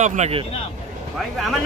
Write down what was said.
আপনাকে। আমার।